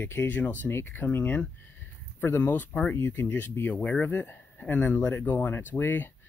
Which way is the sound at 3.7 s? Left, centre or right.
Centre.